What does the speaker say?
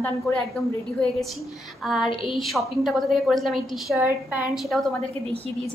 টান করে একদম রেডি হয়ে গেছি। আর এই শপিংটা কোথা থেকে করেছিলাম, এই T shirt pant, সেটাও তোমাদেরকে দেখিয়ে দিয়েছি।